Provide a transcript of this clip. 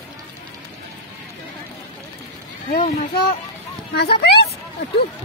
Ayo masuk. Masuk, Pis. Aduh.